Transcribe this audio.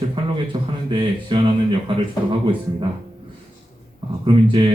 판로 개척하는데 지원하는 역할을 주로 하고 있습니다. 그럼 이제.